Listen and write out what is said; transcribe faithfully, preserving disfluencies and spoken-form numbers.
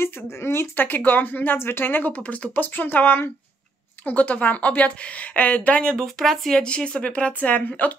Nic, nic takiego nadzwyczajnego, po prostu posprzątałam. Ugotowałam obiad. Daniel był w pracy, ja dzisiaj sobie pracę